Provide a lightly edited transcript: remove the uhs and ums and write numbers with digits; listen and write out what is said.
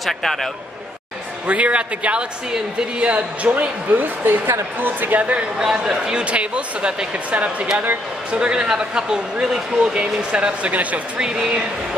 Check that out. We're here at the Galaxy NVIDIA joint booth. They kind of pooled together and grabbed a few tables so that they could set up together. So they're going to have a couple really cool gaming setups. They're going to show 3D,